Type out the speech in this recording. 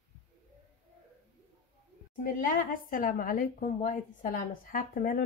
Bismillaah, assalaamu calaykum. Waa idin salaam asxaabta meel.